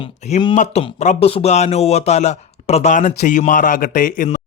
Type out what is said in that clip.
ഹിമ്മത്തും റബ്ബ് സുബ്ഹാനഹു വ തആല പ്രദാനം ചെയ്യുമാറാകട്ടെ എന്ന്.